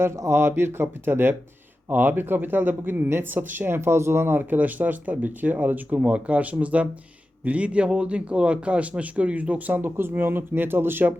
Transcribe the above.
A1 Kapital'e. A1 Kapital de bugün net satışı en fazla olan arkadaşlar, tabii ki aracı kurum olarak karşımızda. Lidya Holding olarak karşıma çıkıyor. 199 milyonluk net alış yapmış.